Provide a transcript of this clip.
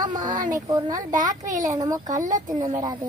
ஆமா, அன்னைக்கு ஒரு நாள் பேக்கரியில என்னமோ கல்ல தின்ன மேடா, அது.